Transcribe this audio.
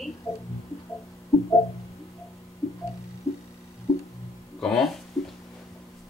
¿Cómo?